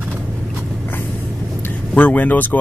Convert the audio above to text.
Rear windows go